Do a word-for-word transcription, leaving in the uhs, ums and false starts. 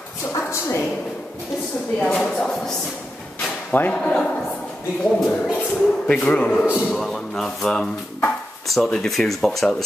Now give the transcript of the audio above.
So actually, this could be Alan's office. Why? Big room. Big room. So Alan, I've um, sorted your fuse box out.